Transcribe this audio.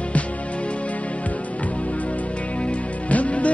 And